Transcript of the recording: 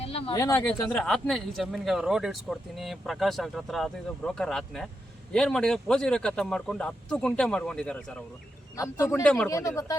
ಏನಾಗೈತೆ ಅಂದ್ರೆ, ಆತ್ನೆ ಈ ಜಮೀನಿಗೆ ರೋಡ್ ಇಡ್ಸ್ಕೊಡ್ತೀನಿ ಪ್ರಕಾಶ್ ಡಾಕ್ಟರ್ ಹತ್ರ, ಅದು ಇದು ಬ್ರೋಕರ್ ಆತ್ನೆ ಏನ್ ಮಾಡಿದ್ರು, ಪೋಜಿ ಕತ್ತ ಮಾಡ್ಕೊಂಡು 10 ಗುಂಟೆ ಮಾಡ್ಕೊಂಡಿದ್ದಾರೆ ಸರ್ ಅವರು. 10 ಗುಂಟೆ ಮಾಡ್ಕೊಂಡಿದ್ದಾರೆ.